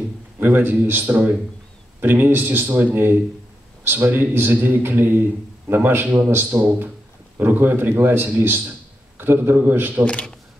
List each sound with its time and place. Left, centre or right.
0.4 s a man's voice: right
6.4 s a man's voice: right
10.0 s speech: centre